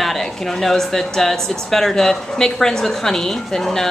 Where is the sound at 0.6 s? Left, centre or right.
Centre.